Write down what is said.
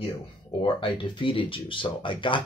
You, or I defeated you. So I got.